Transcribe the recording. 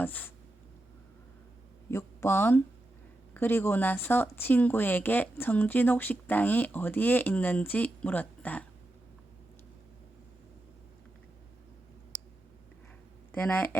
6번. 그리고 나서 친구에게 청진옥 식당이 어디에 있는지 물었다. Then I